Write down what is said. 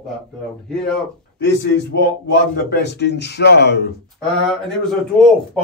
That down here. This is what won the best in show. And it was a dwarf.